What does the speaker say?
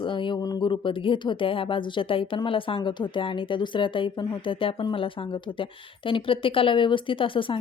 येऊन गुरुपद घेत होत्या. ह्या बाजूच्या ताई पण मला सांगत होत्या आणि त्या दुसऱ्या ताई पण होत्या, त्या पण मला सांगत होत्या. त्यांनी प्रत्येकाला व्यवस्थित असं.